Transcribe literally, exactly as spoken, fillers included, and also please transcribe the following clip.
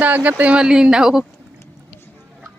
Dagat ay malinaw.